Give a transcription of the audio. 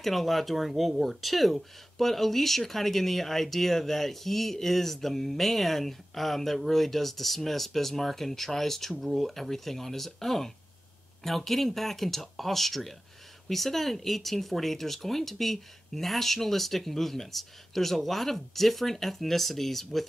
A lot during World War II, but at least you're kind of getting the idea that he is the man that really does dismiss Bismarck and tries to rule everything on his own. Now, getting back into Austria, we said that in 1848 there's going to be nationalistic movements. There's a lot of different ethnicities.